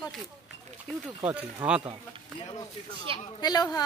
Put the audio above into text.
कथी यूट्यूब कथी? हाँ त। हेलो।